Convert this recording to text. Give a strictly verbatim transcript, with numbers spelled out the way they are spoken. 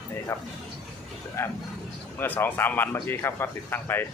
นี่ครับ อ่า เมื่อ สองสาม วันเมื่อกี้ครับก็ติดตั้งไป